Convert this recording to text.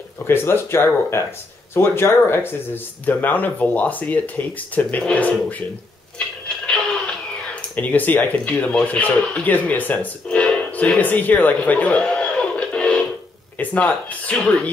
Okay, so that's GyroX. So what GyroX is, is the amount of velocity it takes to make this motion. And you can see I can do the motion, so it gives me a sense. So you can see here, like if I do it, it's not super